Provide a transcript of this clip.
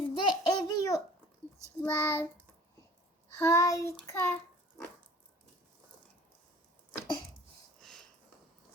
De eriyorlar. Harika.